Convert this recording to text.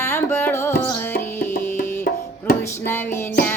સાંભળો હરી, કૃષ્ણ વિના.